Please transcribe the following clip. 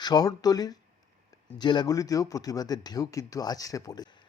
শহরতলির জেলাগুলিতেও প্রতিবাদের ঢেউ কিন্তু আছড়ে পড়ে।